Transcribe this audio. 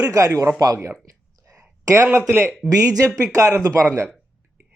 ഒരു കാര്യം ഉറപ്പാവുകയാണ്, കേരളത്തിലെ BJPക്കാരെന്ന് പറഞ്ഞാൽ.